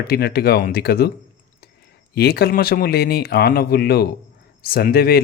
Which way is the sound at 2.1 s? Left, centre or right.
Left.